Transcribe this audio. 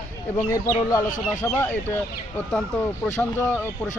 এবং এরপর হলো আলোচনা সভা। এটা অত্যন্ত প্রশংসনীয়।